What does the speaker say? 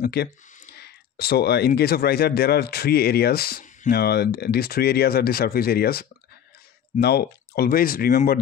Okay, so in case of riser there are three areas. These three areas are the surface areas. Now always remember